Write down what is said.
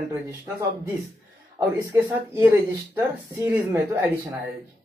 Resistance of this, और इसके साथ ये रेजिस्टर सीरीज में तो एडिशन आएगी।